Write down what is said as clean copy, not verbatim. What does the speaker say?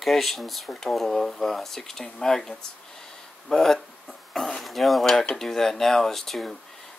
Locations for a total of 16 magnets. But the only way I could do that now is to